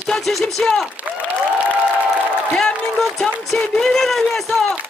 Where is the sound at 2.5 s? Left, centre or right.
Centre.